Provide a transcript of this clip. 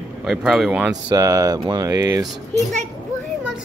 Well, he probably wants one of these. He's like, well, he wants.